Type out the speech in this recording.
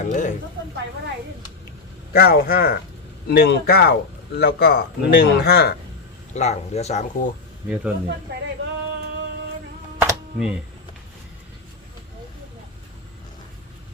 เลย 95 19 แล้วก็ 15 ล่างเหลือสามคู่ มีต้นนี้ นี่